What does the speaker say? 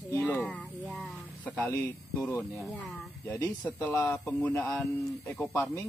Kilo. Ya. Sekali turun ya. Ya. Jadi setelah penggunaan Ecofarming